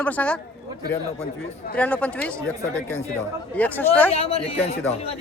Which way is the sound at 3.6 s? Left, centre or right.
Centre.